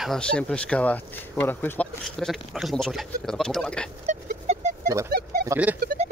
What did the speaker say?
Vanno sempre scavati. Ora questo.